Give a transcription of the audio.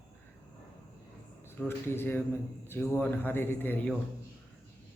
સૃષ્ટિ છે, એમાં જીવો અને સારી રીતે રહ્યો.